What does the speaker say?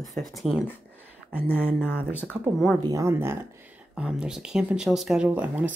The 15th. And then there's a couple more beyond that. There's a Camp and Chill scheduled. I want to